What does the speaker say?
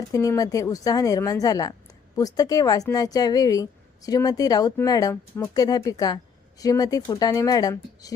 विद्यार्थिनीमध्ये उत्साह निर्माण झाला. पुस्तके वाचनाच्या वेळी श्रीमती राऊत मॅडम मुख्याध्यापिका, श्रीमती फुटाणे मॅडम.